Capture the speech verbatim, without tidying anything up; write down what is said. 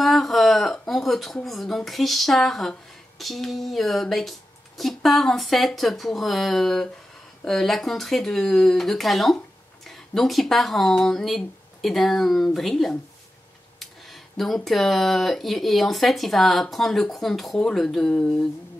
Euh, on retrouve donc Richard qui, euh, bah, qui, qui part en fait pour euh, euh, la contrée de, de Calan. Donc il part en Édindril. Donc, euh, et en fait, il va prendre le contrôle de,